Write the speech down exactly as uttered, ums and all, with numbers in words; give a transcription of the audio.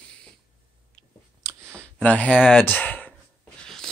And I had